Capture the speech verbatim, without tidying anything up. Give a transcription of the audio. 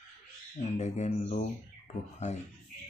and again low to high.